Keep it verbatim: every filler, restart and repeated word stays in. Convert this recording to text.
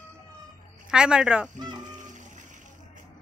Hi ಮಾಡ್ರೋ.